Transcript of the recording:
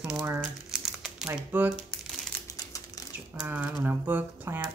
More like book, I don't know, book, plant.